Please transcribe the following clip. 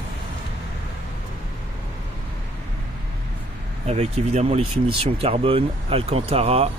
Avec évidemment les finitions carbone, Alcantara,